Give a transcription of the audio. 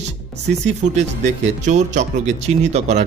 CC footage দেখে চোর চক্রকে চিহ্নিত করার।